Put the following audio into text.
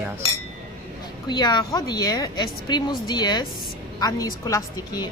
Quia hodie est primus dies anni scholastici.